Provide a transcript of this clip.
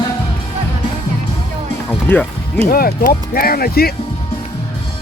เอาเหี้ยนี่ จบแค่นั้นแหละชิ